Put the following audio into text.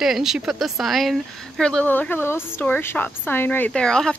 And she put the sign, her little store shop sign right there. I'll have